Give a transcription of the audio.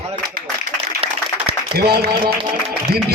এবার দ্বিতীয়।